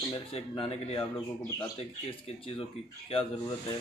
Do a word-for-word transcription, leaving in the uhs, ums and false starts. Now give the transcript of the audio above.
Milk shake बनाने के लिए आप लोगों को बताते हैं कि किस किस चीज़ों की क्या ज़रूरत है।